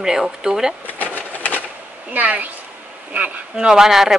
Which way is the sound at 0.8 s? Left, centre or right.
Left.